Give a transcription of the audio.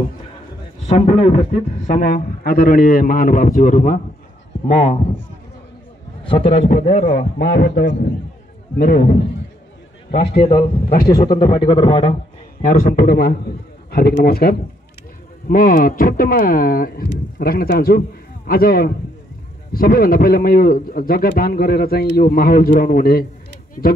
सम्पूर्ण उपस्थित सम आदरणीय महानुभावज्यूहरूमा म सत्यराज उपाध्याय र महाबद्ध मेरो राष्ट्रिय दल राष्ट्रिय स्वतन्त्र पार्टीको तर्फबाट यहाँहरू सम्पूर्णमा हार्दिक नमस्कार। म छोटोमा राख्न चाहन्छु। आज सबैभन्दा पहिला म यो जग्गा दान गरेर चाहिँ यो माहौल जुराउनु हुने।